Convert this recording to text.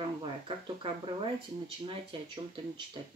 Трамвая. Как только обрываете, начинаете о чем-то мечтать.